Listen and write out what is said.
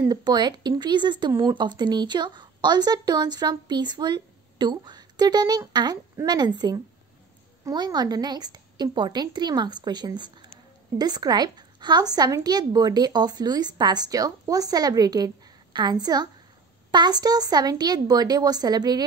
The poet increases the mood of the nature, also turns from peaceful to threatening and menacing. Moving on to next important 3 marks questions. Describe how 70th birthday of Louis Pasteur was celebrated. Answer: Pasteur's 70th birthday was celebrated.